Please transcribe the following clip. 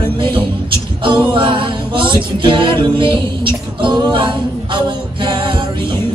Me. Oh, I want to carry me. Oh, I will carry you.